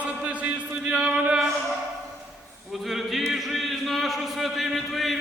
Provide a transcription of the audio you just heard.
От насильства дьяволя, утверди жизнь нашу святыми Твоими.